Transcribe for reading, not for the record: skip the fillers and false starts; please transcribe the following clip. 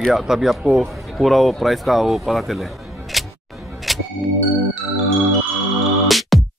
तभी आपको पूरा वो प्राइस का वो पता चले।